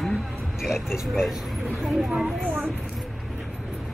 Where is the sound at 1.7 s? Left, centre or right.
Centre.